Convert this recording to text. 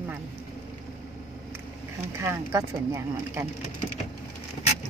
มัน ข้างๆก็สวนยางเหมือนกัน